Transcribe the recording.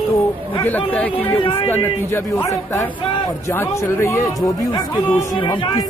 तो मुझे लगता है कि ये उसका नतीजा भी हो सकता है और जांच चल रही है, जो भी उसके दोषी हम किसी।